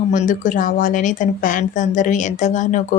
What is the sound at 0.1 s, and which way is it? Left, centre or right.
Speech, left.